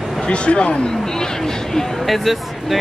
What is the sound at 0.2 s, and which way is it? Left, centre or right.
Speech, left.